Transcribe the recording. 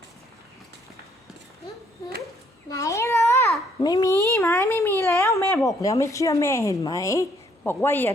ไหนเลย ไม่มีไม้ไม่มีแล้วแม่บอกแล้วไม่เชื่อแม่เห็นไหม บอกว่าอย่า